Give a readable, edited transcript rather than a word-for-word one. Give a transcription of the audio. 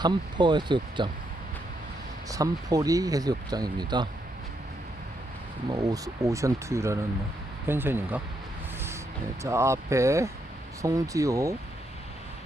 삼포 해수욕장, 삼포리 해수욕장입니다. 뭐 오션투유라는 뭐 펜션인가? 네, 저 앞에 송지호.